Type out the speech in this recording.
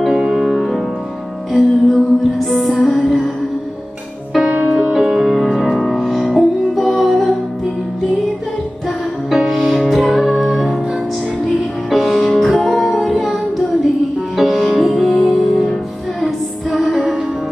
E allora sarà un volo di libertà tra angeli, coriandoli in festa.